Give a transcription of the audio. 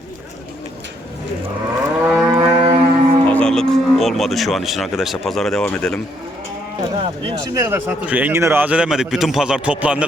Pazarlık olmadı şu an için arkadaşlar. Pazara devam edelim. Şimdi ne kadar satıldı? Şu Engin'i razı edemedik. Bütün pazar toplandı.